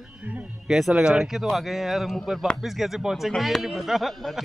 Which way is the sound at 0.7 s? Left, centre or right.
Centre.